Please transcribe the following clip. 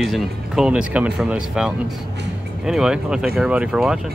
And coolness coming from those fountains. Anyway, I want to thank everybody for watching.